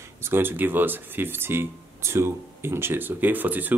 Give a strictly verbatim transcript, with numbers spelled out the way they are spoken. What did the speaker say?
It's going to give us fifty-two inches. Okay, forty-two.